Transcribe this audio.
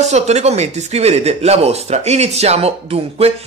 Sotto nei commenti scriverete la vostra. Iniziamo dunque.